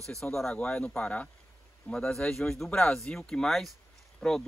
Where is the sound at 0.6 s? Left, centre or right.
Centre.